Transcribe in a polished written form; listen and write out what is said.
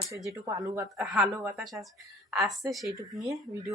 যেটুকু আলো বাতাস আসছে সেইটুকু নিয়ে ভিডিও।